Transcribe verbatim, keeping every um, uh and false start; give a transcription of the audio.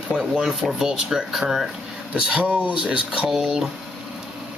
point one four volts direct current. This hose is cold.